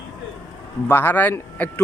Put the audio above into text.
Bahrain একটু।